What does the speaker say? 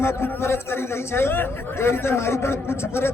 પૂછપરછ કરી રહી છે, એ રીતે મારી પણ પૂછપરછ.